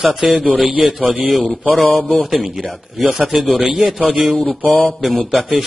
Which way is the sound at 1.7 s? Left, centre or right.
Left.